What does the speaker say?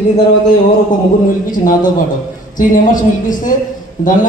తర్వాత ఎవరు ఒక ముగ్గురు పిలిపించి నాతో పాటు 3 మెంబర్స్ పిలిపిస్తే దానిలో.